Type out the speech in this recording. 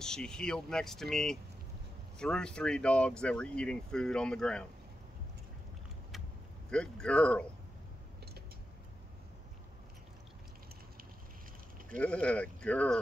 She heeled next to me through three dogs that were eating food on the ground. Good girl. Good girl.